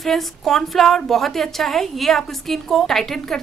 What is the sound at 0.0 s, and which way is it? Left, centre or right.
A woman's voice, centre.